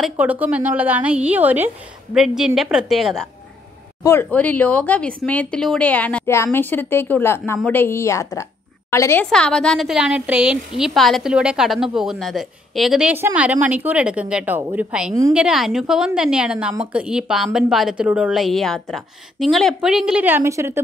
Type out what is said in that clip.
മാറിക്കൊടുക്കുമെന്നുള്ളതാണ് ഈ ഒരു ബ്രിഡ്ജിന്റെ പ്രത്യേകത. അപ്പോൾ ഒരു ലോക വിസ്മയത്തിലൂടെയാണ് രാമേശ്വരത്തേക്കുള്ള നമ്മുടെ ഈ യാത്ര. വളരെ സാവധാനത്തിലാണ് ട്രെയിൻ ഈ പാലത്തിലൂടെ കടന്നു പോകുന്നത്. ഏകദേശം അരമണിക്കൂർ എടുക്കും കേട്ടോ. ഒരു ഭയങ്കര അനുഭവം തന്നെയാണ് നമുക്ക് ഈ പാമ്പൻ പാലത്തിലൂടെയുള്ള ഈ യാത്ര. നിങ്ങൾ എപ്പോഴെങ്കിലും രാമേശ്വരത്ത്